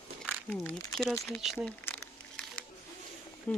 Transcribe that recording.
Нитки различные.